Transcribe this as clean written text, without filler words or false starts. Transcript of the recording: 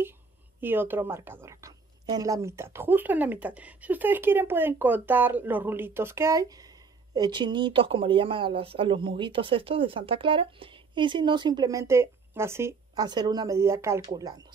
Y otro marcador acá, en la mitad, justo en la mitad. Si ustedes quieren pueden cortar los rulitos que hay, chinitos como le llaman a los musguitos estos de Santa Clara. Y si no, simplemente así hacer una medida calculando.